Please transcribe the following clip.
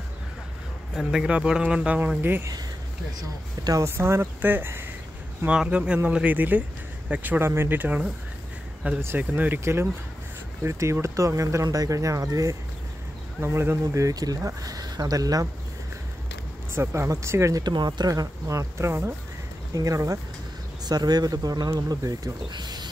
എന്തെങ്കിലും അപകടങ്ങളുണ്ടാവുകയാണെങ്കിൽ ഏറ്റവും അവസാനത്തെ മാർഗം എന്നുള്ള രീതിയിൽ രക്ഷപ്പെടാൻ വേണ്ടിയിട്ടാണ് അത് വെച്ചേക്കുന്നത്. ഒരിക്കലും ഒരു തീപിടുത്തമോ അങ്ങനെ എന്തെങ്കിലും ഉണ്ടായിക്കഴിഞ്ഞാൽ ആദ്യമേ നമ്മളിതൊന്നും ഉപയോഗിക്കില്ല. അതെല്ലാം അണച്ച് കഴിഞ്ഞിട്ട് മാത്രമാണ് ഇങ്ങനെയുള്ള സർവൈവൽ ഉപകരണങ്ങൾ നമ്മൾ ഉപയോഗിക്കുകയുള്ളൂ.